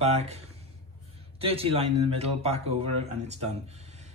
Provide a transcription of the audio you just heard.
Back, dirty line in the middle, back over, and it's done.